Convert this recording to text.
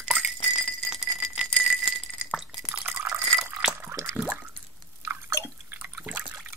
(no speech)